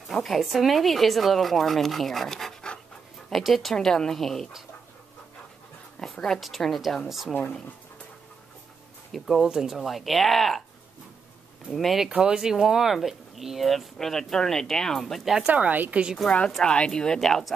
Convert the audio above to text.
Okay, so maybe it is a little warm in here. I did turn down the heat. I forgot to turn it down this morning. You Goldens are like, yeah, you made it cozy warm, but you have to turn it down. But that's all right, because you were outside. You had outside.